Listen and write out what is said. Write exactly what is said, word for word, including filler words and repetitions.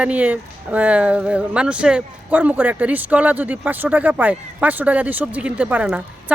নিয়ে মানুষে কর্ম করে। একটা রিস্কওয়ালা যদি পাঁচশো টাকা পায়, পাঁচশো টাকা দিয়ে সবজি কিনতে পারে না।